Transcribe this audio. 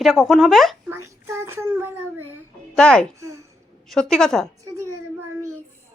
এটা কখন হবে? বাকিটা সন্ধ্যাবেলা হবে। তাই? সত্যি কথা? সত্যি কথা, প্রমিস।